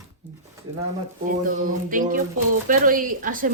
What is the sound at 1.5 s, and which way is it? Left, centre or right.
Speech, right.